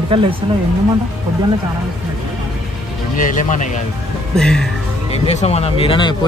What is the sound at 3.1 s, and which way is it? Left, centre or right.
Speech, left.